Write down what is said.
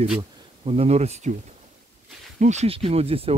Дерево. Вон оно растет. Ну, шишки, ну вот здесь.